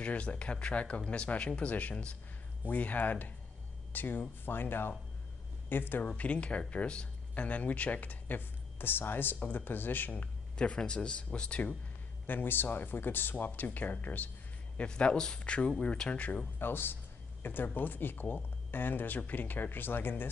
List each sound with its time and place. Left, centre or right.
0.0 s speech: left
6.0 s speech: centre
10.1 s speech: centre
12.3 s speech: left
14.8 s speech: centre
16.5 s a sound: left
17.7 s speech: left